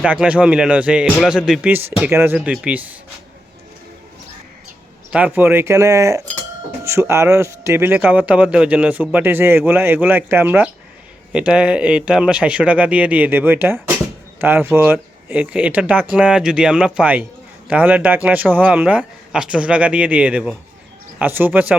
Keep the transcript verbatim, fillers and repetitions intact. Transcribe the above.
ডাকনা সহ মিলানো আছে। এগুলো আছে দুই পিস, এখানে আছে দুই পিস। তারপর এখানে আরও টেবিলে খাবার টাবার দেওয়ার জন্য স্যুপ বাটি আছে, এগুলা এগুলা একটা আমরা এটা এটা আমরা সাতশো টাকা দিয়ে দিয়ে দেবো এটা। তারপর এটা ডাকনা যদি আমরা পাই তাহলে ডাকনা সহ আমরা আটশো টাকা দিয়ে দিয়ে দেবো। আর স্যুপের।